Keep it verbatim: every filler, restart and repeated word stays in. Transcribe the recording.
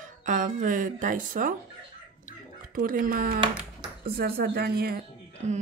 A w Daiso, który ma za zadanie.